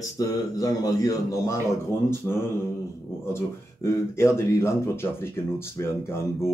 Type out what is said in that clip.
Sagen wir mal hier normaler Grund, ne? Also Erde, die landwirtschaftlich genutzt werden kann, wo